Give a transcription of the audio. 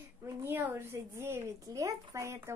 Мне уже 9 лет, поэтому.